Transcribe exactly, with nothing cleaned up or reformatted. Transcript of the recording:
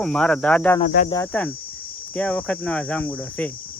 મારા દાદાના દાદા હતા ને ત્યાં વખતનો આ જાંબુડો છે.